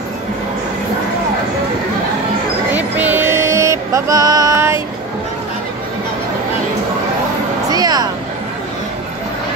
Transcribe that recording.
Hip, hip. Bye-bye. See ya.